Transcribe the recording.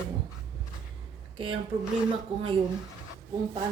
Kaya ang problema ko ngayon, kung paano.